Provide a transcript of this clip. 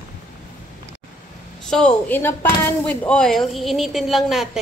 So, in a pan with oil, iinitin lang natin.